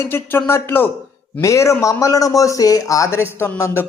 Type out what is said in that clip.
ఆదరించుచున్నట్లు మీరు మమ్మలను మోసి ఆదరిస్తున్నందుకు.